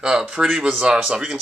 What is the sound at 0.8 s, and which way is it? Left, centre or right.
Speech, centre.